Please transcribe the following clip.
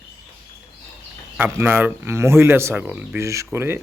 আপনার মহিলা ছাগল, বিশেষ করে।